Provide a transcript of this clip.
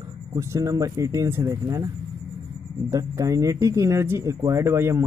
Question number 18 से देखना है ना। The kinetic energy acquired by a